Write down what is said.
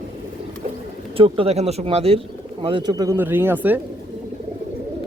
চোখটা দেখেন দর্শক, মাদির চোখটা কিন্তু রিং আছে।